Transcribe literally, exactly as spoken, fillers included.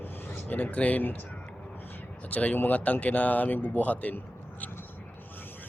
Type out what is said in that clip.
Yan ang crane. At saka yung mga tangke na aming bubuhatin.